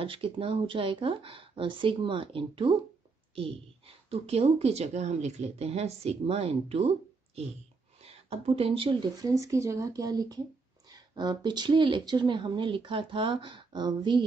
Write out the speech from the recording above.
कितना हो जाएगा? सिग्मा इंटू ए। तो क्यू की जगह हम लिख लेते हैं सिग्मा इंटू ए। अब पोटेंशियल डिफरेंस की जगह क्या लिखें? पिछले लेक्चर में हमने लिखा था V।